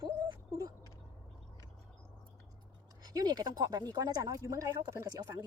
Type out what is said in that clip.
อู้ดู อยู่นี่ก็ต้องเพาะแบบนี้ก่อนนะจ๊ะเนาะอยู่เมืองไทยเขากับเพิ่นก็สิเอาฝัง